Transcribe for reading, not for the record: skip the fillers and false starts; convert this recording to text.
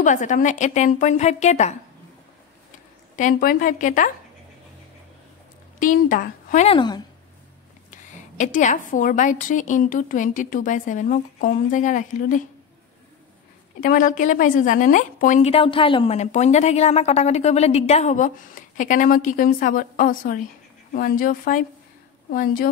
আছে। তাৰমানে এই 10.5 কেইটা? 10.5 কেইটা? তিনিটা, হয়নে নহয়? এতিয়া 4 by 3 into 22 by 7। মই কম জেগা ৰাখিলোঁ দেই। এতিয়া মই এডাল কেলৈ পাইছোঁ জানেনে? পইণ্টকেইটা উঠাই ল'ম, মানে পইণ্ট থাকিলে আমাৰ কটাকটি কৰিবলৈ দিগদাৰ হ'ব। সেইকাৰণে মই কি কৰিম চাব। অঁ চৰি, 105 10।